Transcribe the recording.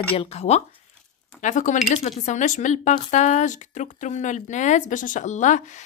ديال القهوة. عافاكم البنات ما تنساوناش من ال partage، كثروا كثروا منه البنات باش ان شاء الله.